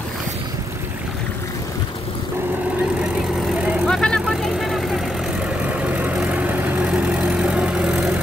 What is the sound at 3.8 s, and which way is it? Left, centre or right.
Vehicle, centre.